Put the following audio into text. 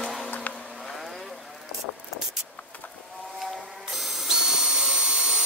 (no speech)